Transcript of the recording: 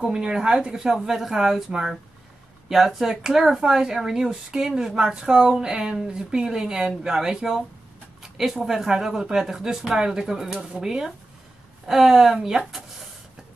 Gecombineerde huid. Ik heb zelf een vettige huid, maar ja, het clarifies and renews skin. Dus het maakt schoon en het is een peeling en ja, weet je wel. Is voor vettige huid ook wel prettig. Dus vandaar dat ik hem wilde proberen. Ja.